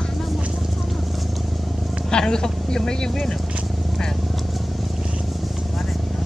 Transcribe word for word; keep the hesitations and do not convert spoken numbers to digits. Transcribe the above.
អានោះយមិនយមានណា។